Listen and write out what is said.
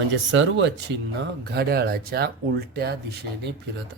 म्हणजे सर्व चिन्ह घड्याळाच्या उलट्या दिशेने फिरत.